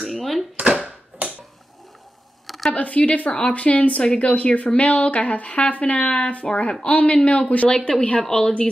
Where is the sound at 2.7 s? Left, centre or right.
Left.